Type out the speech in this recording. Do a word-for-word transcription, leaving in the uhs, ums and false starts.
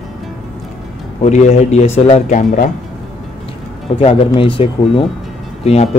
और ये है D S L R camera. Okay, अगर मैं इसे खोलूँ तो यहाँ पे।